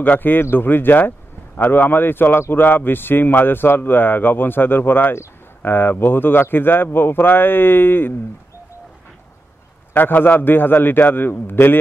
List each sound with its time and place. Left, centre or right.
0.0 s speech: left
9.9 s speech: left